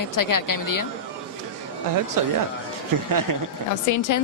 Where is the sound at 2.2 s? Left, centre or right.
Right.